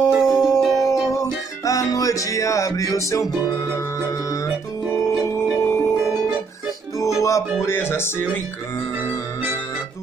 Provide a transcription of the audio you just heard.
A noite abre o seu manto, tua pureza, seu encanto.